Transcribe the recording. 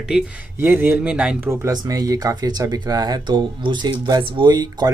ये Realme 9 Pro Plus में ये काफ़ी अच्छा बिक रहा है, तो वही क्वालिटी।